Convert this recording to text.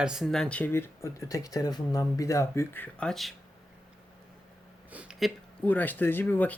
Tersinden çevir, öteki tarafından bir daha bük, aç. Hep uğraştırıcı bir vakit.